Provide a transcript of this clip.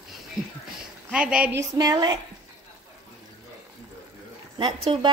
Hi, babe. You smell it? Not too bad.